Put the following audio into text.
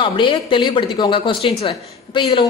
அப்படியே தெளிவுபடுத்திக்கோங்க கொஸ்டின்ஸை. இப்போ இதுல.